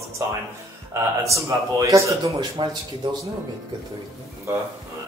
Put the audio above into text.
Time. And some of our boys. Как ты думаешь, мальчики должны уметь готовить, нет? Да.